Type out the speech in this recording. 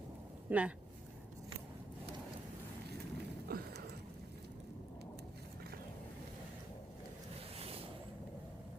น่ะ